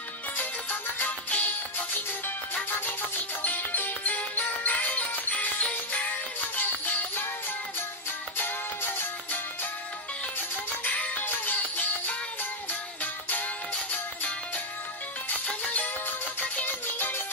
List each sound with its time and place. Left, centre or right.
0.4 s music: left
3.4 s music: left
10.8 s music: left
15.2 s music: left
16.1 s music: left